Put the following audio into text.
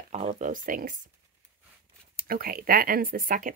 All of those things. Okay, that ends the second